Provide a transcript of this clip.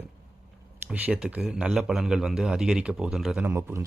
விஷயத்துக்கு நல்ல பலன்கள் வந்து அதிகரிக்க போகுதுன்றதை நம்ம புரிஞ்சு.